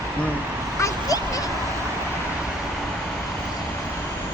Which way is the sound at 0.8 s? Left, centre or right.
Left.